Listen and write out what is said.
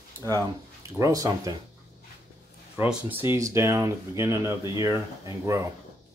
Grow something. Throw some seeds down at the beginning of the year and grow.